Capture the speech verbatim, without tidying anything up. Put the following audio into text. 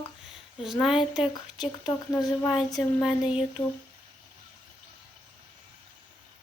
Знаєте, як TikTok називається в мене YouTube?